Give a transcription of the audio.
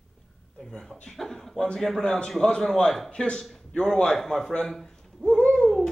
Thank you very much. Once again, pronounce you husband and wife. Kiss your wife, my friend. Woohoo!